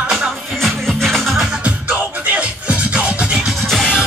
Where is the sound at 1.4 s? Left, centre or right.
Centre.